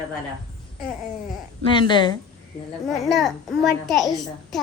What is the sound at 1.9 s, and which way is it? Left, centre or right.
Speech, centre.